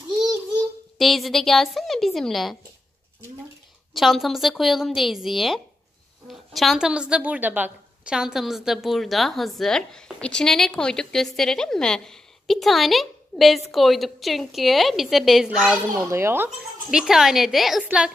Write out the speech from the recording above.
Daisy de gelsin mi bizimle? Çantamıza koyalım Daisy'yi. Çantamız da burada bak. Çantamız da burada hazır. İçine ne koyduk gösterelim mi? Bir tane bez koyduk çünkü bize bez lazım oluyor. Bir tane de ıslak.